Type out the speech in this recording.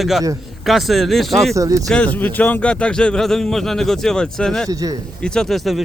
Kasę liczy, cash tak wyciąga, także w Radomiu można negocjować cenę. Coś się dzieje. I co to jest ten?